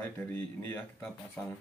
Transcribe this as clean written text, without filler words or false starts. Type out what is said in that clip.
Dari ini ya, kita pasang.